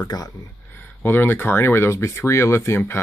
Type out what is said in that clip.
Forgotten. Well, they're in the car. Anyway, there'll be 3 lithium